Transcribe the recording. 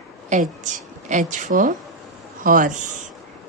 H. H for horse.